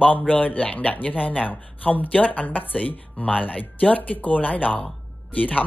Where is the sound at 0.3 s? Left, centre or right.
Left.